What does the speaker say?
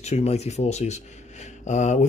Two mighty forces. With